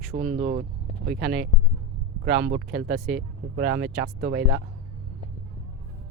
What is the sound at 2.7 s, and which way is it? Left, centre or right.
Speech, centre.